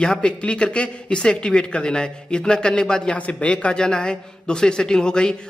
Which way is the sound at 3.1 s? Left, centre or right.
Left.